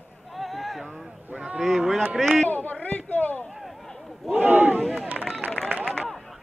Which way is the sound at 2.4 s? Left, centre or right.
Left.